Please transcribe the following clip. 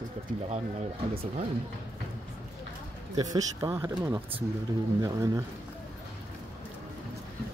Ich glaube, die laden leider alles rein. Der Fischbar hat immer noch zu, da drüben, der eine.